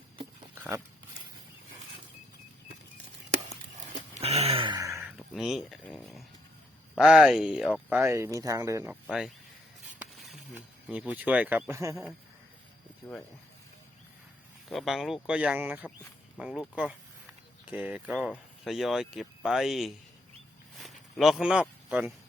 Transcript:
ครับ ลูกนี้ ไปออกไปมีทางเดินออกไป มีผู้ช่วยครับ ผู้ช่วย ก็บางลูกก็ยังนะครับ บางลูกก็ แก่ก็ทยอยเก็บไป รอข้างนอกก่อน